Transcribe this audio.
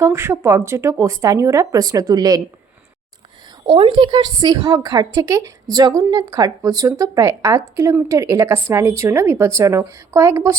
একাংশ পর্যটক ও স্থানীয়রা প্রশ্ন তুললেন। ওল্ড দীঘার সিহক ঘাট থেকে জগন্নাথ ঘাট পর্যন্ত প্রায় 8 কিলোমিটার এলাকা স্নানের জন্য বিপজ্জনক। কয়েক বছর।